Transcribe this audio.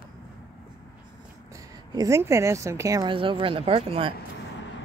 You think they'd have some cameras over in the parking lot.